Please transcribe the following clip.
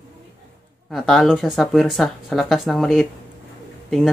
Natalo siya sa puwersa, sa lakas ng maliit. Tingnan.